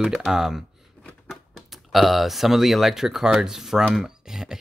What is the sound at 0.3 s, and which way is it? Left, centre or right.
Speech, centre.